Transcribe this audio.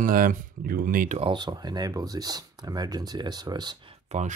You need to also enable this emergency SOS function.